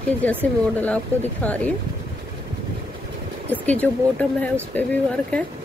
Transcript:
कि जैसे मॉडल आपको दिखा रही है, इसकी जो बॉटम है उस पर भी वर्क है।